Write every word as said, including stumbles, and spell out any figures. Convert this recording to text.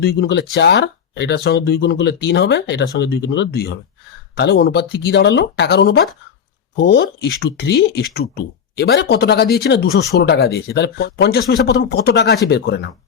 দুই গুণ করলে চার, এটার সঙ্গে দুই গুণ করলে তিন হবে, এটার সঙ্গে দুই গুণ করলে দুই হবে। তাহলে অনুপাতটি কি দাঁড়ালো? টাকার অনুপাত four is to three is to two. এবারে কত টাকা দিয়েছে না দুশো ষোলো টাকা দিয়েছে। তাহলে পঞ্চাশ পয়সা প্রথম কত টাকা আছে বের করে নাও।